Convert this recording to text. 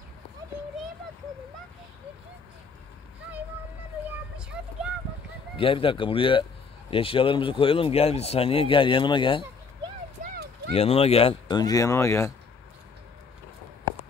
Hadi oraya bakalım. Bak bütün hayvanlar uyanmış. Hadi gel bakalım. Gel bir dakika, buraya eşyalarımızı koyalım. Gel bir saniye, gel yanıma gel. Gel gel. Yanıma gel. Önce yanıma gel.